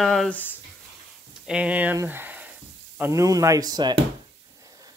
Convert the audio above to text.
And a new knife set.